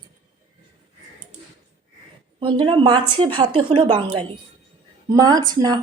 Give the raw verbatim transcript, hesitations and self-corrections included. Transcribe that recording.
বন্ধুরা, মাছে ভাতে হলো বাঙালি। মাছ না।